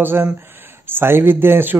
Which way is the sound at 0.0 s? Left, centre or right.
Right.